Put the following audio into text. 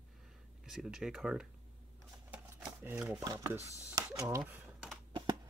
You can see the J card. And we'll pop this off.